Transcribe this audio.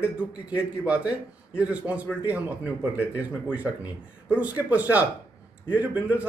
दुख की खेद की बात है, ये रिस्पॉन्सिबिलिटी हम अपने ऊपर लेते हैं, इसमें कोई शक नहीं। पर उसके पश्चात ये जो बिंदल।